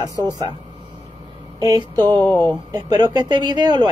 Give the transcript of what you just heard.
Sosa. Espero que este video lo